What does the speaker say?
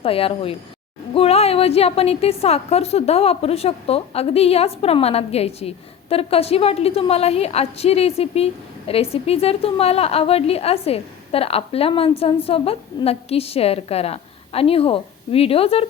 तयार होईल. गुळाऐवजी आपण इथे साखरसुद्धा वापरू शकतो, अगदी याच प्रमाणात घ्यायची. तर कशी वाटली तुम्हाला ही आजची रेसिपी? रेसिपी जर तुम्हाला आवडली असेल तर आपल्या माणसांसोबत नक्की शेअर करा. आणि हो, व्हिडिओ जर